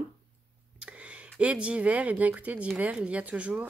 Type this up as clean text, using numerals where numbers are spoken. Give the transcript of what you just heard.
Et divers, eh bien écoutez, divers, il y a toujours.